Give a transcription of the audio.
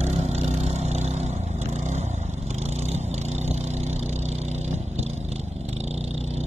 (no speech)